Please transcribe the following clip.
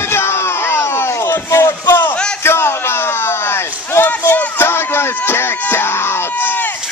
No! One more bump! Come on! One more Douglas kicks out!